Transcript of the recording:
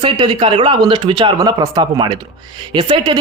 SIT ಅಧಿಕಾರಿಗಳು ಆ ಒಂದಷ್ಟು ವಿಚಾರವನ್ನ ಪ್ರಸ್ತಾಪ ಮಾಡಿದ್ರು. SIT.